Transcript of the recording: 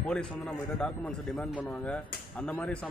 Police வந்து நம்மகிட்ட documents demand பண்ணுவாங்க. அந்த மாதிரி.